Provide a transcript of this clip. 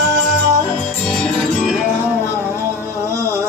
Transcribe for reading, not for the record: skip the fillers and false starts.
Na.